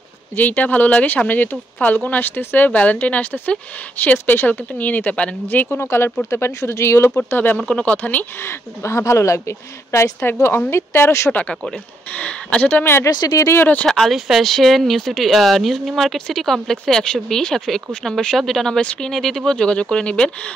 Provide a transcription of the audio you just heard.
যেইটা ভালো লাগে, সামনে যেহেতু ফাল্গুন আসতেছে, ভ্যালেন্টাইন আসতেছে, সে স্পেশাল কিন্তু নিয়ে নিতে পারেন। যে কোনো কালার পরতে পারেন, শুধু যে ইয়েলো পরতে হবে এমন কোনো কথা নেই, ভালো লাগবে। প্রাইস থাকবে অনলি 1300 টাকা করে। আচ্ছা, তো আমি অ্যাড্রেসটি দিয়ে দিই। ওটা হচ্ছে আলিফ fashion, new market city কমপ্লেক্সে 120, 121 নম্বর শপ। দুটো নম্বর স্ক্রিনে দিয়ে দিব, যোগাযোগ করে নেবেন।